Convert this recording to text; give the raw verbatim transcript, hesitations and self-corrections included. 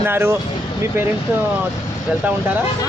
ఉన్నారు. మీ పేరెంట్స్ వెళ్తూ ఉంటారా?